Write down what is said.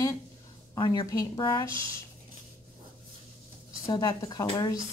On your paintbrush so that the colors